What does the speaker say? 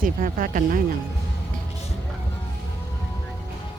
สิพากันมาหยัง